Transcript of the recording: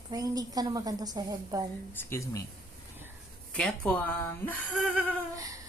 Pero hindi ka na maganda sa headband. Excuse me. Kepwang!